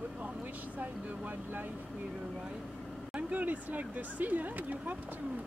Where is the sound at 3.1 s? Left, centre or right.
Right.